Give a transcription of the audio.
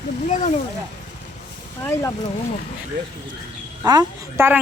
ஆ தரேங்க.